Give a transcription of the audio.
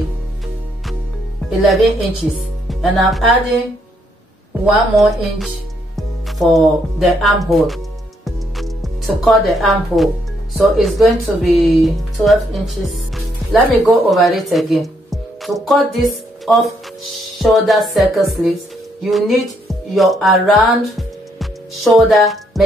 11 inches, and I'm adding 1 more inch for the armhole, to cut the armhole. So it's going to be 12 inches. Let me go over it again. To cut this off shoulder circle sleeves, you need your around shoulder.